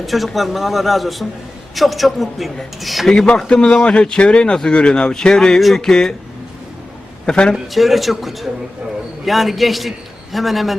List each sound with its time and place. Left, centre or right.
0.0 s a man's voice: centre
3.1 s speech: centre
5.5 s a man's voice: centre
5.8 s speech: centre
7.3 s speech: centre
7.7 s a man's voice: centre